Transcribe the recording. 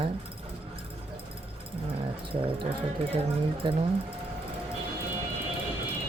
আচ্ছা, এটার সাথে এটার মিল কেন?